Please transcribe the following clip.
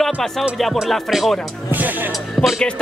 Ha pasado ya por la fregona. Porque está